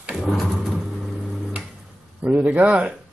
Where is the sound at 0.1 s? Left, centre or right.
Centre.